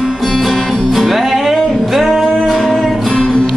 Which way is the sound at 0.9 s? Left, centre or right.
Centre.